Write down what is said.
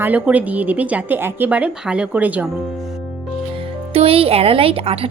ভালো করে দিয়ে দেবে যাতে একেবারে ভালো করে জমে। তো এই অ্যারালাইট আঠা।